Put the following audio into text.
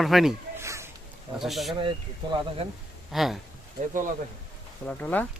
হয়নি। এখন দেখেন, এই তোলা দেখেন। হ্যাঁ। এই তোলা দেখেন। তোলা টোলা।